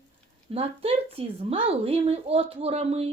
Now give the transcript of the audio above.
На терці з малими отворами.